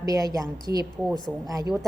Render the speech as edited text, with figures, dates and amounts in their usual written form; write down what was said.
เบี้ยยังชีพผู้สูงอายุ